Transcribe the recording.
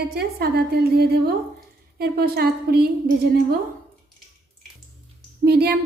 সাদা তেল দিয়ে দেব। এরপর সাতপুরি ভেজে নেব। মিডিয়াম।